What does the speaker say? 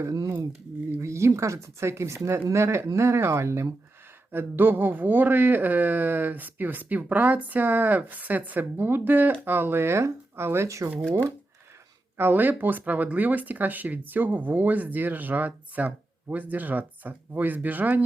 Ну, їм кажеться це якимось нереальним. Договори, співпраця, все це буде, але чого? Але по справедливості краще від цього воздержаться. Воздержаться. Во избежание.